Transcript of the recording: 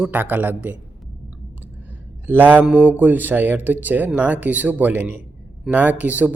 টাকা লাগবে। লা মুগুল শাই অর্থ হচ্ছে না কিছু বলেনি, না কিছু।